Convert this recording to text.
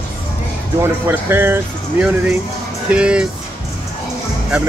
Doing it for the parents, the community, kids, having